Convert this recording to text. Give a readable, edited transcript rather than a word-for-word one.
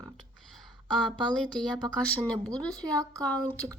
А палити я поки що не буду свій аккаунтик.